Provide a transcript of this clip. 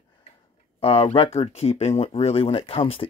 record keeping, really, when it comes to